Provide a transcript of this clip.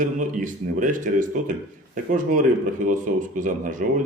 Зерно істини. Врешті Аристотель також говорив про філософську заангажованість.